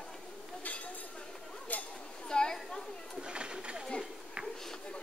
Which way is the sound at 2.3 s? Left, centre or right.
Centre.